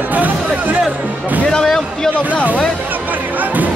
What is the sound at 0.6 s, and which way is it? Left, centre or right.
Speech, right.